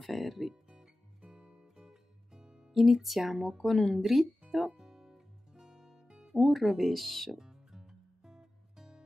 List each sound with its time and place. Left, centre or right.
0.0 s speech: centre
1.2 s music: right
1.8 s music: centre
2.7 s speech: centre
3.6 s speech: centre
4.0 s speech: centre
4.5 s music: centre
6.3 s speech: centre
7.3 s music: centre